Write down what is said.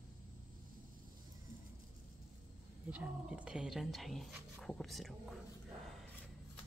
이런 밑에 이런 장이 고급스럽고.